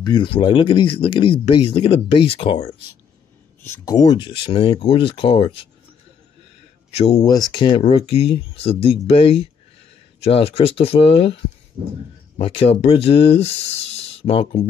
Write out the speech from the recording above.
Beautiful. Like, look at these base, look at the base cards. Just gorgeous, man. Gorgeous cards. Joe Westcamp rookie, Saddiq Bey, Josh Christopher, Michael Bridges, Malcolm.